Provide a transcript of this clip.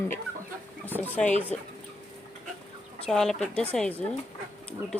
అసలు సైజు చాలా పెద్ద సైజు గుడ్డు.